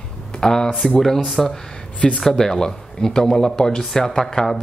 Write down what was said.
A segurança física dela. Então ela pode ser atacada.